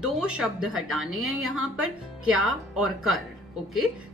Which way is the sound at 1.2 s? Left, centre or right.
Right.